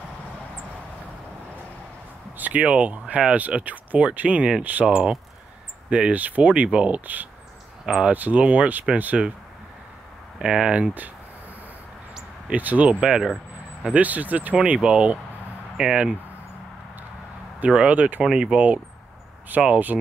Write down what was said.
Skil has a 14-inch saw that is 40 volts. It's a little more expensive and it's a little better. Now this is the 20 volt, and there are other 20 volt saws on